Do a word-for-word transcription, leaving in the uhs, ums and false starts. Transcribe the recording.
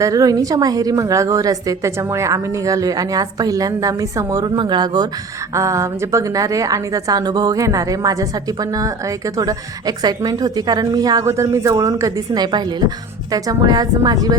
तर रोहिणीच्या माहेरी मंगळागौर असते, त्याच्यामुळे आम्ही निघालो आहे आणि आज पहिल्यांदा मी समोरून मंगळागौर अं, म्हणजे बघणार आहे आणि त्याचा अनुभव घेणार आहे. माझ्यासाठी पण अं, एक थोडं एक्साइटमेंट होती, कारण मी ह्या अगोदर मी जवळून कधीच नाही पाहिलेलं. त्याच्यामुळे आज माझी.